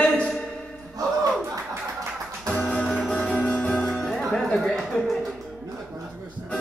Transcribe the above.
何やったっけ。